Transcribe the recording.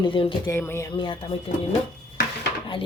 देऊन घेते आहे मी आता मैत्रिणीनं. आली.